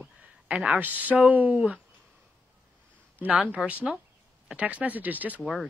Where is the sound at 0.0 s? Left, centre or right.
Centre.